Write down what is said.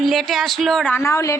লেটে আসলো, রানাও লেট।